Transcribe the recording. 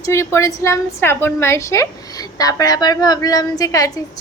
চুড়ি পরেছিলাম শ্রাবণ মাসে, তারপরে আবার ভাবলাম যে কাচের।